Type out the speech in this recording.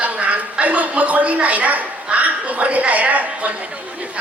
ตั้งนาน ไอ้มึงคนที่ไหนนะ ฮะ มึงคนที่ไหนนะ คน